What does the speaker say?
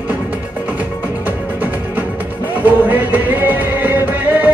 वो है देवे।